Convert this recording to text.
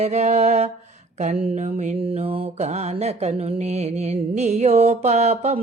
కన్ను మిన్ను కానకను నేనెన్నియో పాపం.